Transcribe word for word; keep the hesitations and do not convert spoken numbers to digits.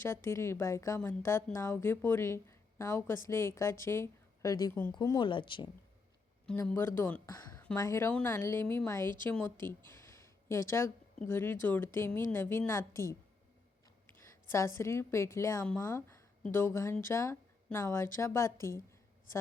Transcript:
तीरी, बायका म्हणतात नाव घे पोरी, नाव कसले एकाचे, हळदीकुंकू मोलाचे. नंबर दोन. माहेराहून आणले मी मायेचे मोती, याच्या घरी जोडते मी नवी नाती. सासरी पेटल्या आम्हा दोघांच्या नावाच्या बाती.